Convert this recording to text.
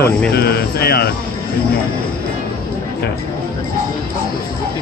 里面。对对对，是 AR 的应用。对。